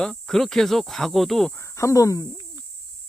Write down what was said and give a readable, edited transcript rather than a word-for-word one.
그렇게 해서 과거도 한번.